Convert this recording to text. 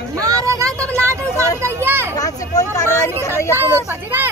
मारे गए तब लाठी उखाड़ गई है। रात से कोई कार्रवाई नहीं कर रही है पुलिस।